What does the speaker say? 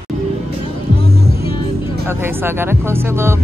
Okay, so I got a closer little